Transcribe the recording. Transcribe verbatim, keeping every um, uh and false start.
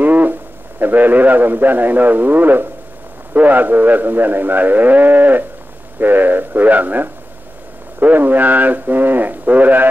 အပယ်လေးပါးကိုမကြနိုင်တော့ဘူးလို့ကိုယ့်ဟာကိုယ်ပဲဆုံးဖြတ်နိုင်ပါတယ်။ကဲဆိုရမယ်။ကိုညာရှင်ကိုယ်တိုင်။